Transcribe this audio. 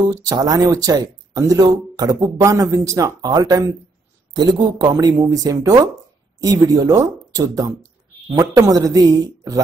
చాలానే వచ్చాయి. అందులో కడుపుబ్బా నవ్వించిన all time Telugu comedy movies ఏమిటో ఈ వీడియోలో చూద్దాం. మొట్టమొదటిది.